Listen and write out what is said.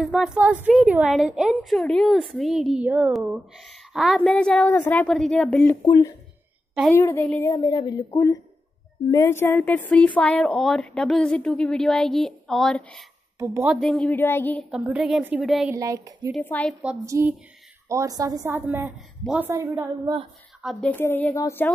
My first video and introduce video. आप मेरे channel को सब्सक्राइब कर दीजिएगा, बिल्कुल पहली वीडियो देख लीजिएगा मेरा। बिल्कुल मेरे चैनल पे फ्री फायर और WCC 2 की वीडियो आएगी और बहुत दिन की वीडियो आएगी, कंप्यूटर गेम्स की वीडियो आएगी like GTA 5, PUBG और साथ ही साथ मैं बहुत सारी वीडियो डालूँगा, आप देखते रहिएगा। और चैनल।